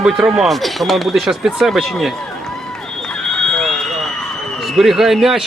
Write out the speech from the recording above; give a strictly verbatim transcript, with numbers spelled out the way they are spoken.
Робить Роман. Роман буде зараз під себе чи ні? Зберігає м'яч.